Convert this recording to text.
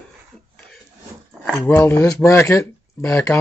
We welded this bracket back